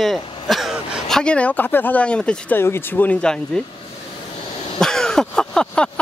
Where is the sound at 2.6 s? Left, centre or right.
Left.